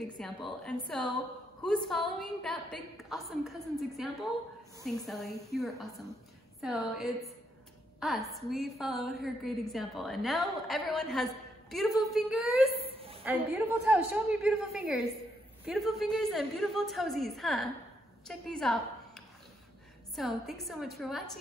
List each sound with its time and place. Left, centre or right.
0.2 s a woman's voice: centre
12.7 s a sound: right
13.2 s a woman's voice: centre